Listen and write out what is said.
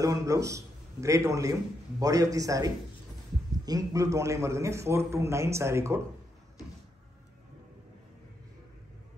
One blouse grey டோன்லேயும் body of the saree ink blue டோன்லேயும் வருதுங்க. 429 saree code.